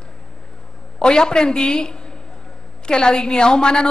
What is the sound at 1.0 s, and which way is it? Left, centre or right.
A woman's voice, left.